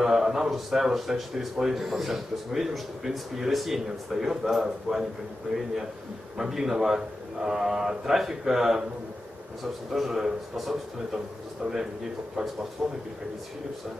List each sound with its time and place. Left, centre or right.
0.0 s speech: centre
6.3 s speech: centre
9.9 s a man's voice: centre
11.6 s speech: centre